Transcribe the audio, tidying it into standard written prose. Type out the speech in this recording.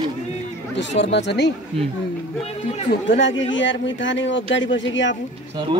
त्यो शर्मा छ नि, त्यो चोक्दो लाग्यो कि यार, मै थाहा नै अगाडि बस्यो कि आफू।